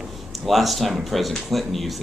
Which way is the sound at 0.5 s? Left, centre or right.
Centre.